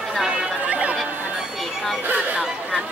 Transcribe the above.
一度お届けする楽しいコンサート。